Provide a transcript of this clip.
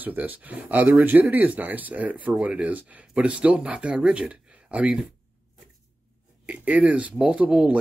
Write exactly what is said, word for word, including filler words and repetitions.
With this. Uh, the rigidity is nice uh, for what it is, but it's still not that rigid. I mean, it is multiple